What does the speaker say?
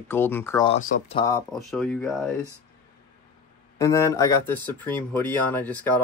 Golden cross up top. I'll show you guys. And then I got this Supreme hoodie on I just got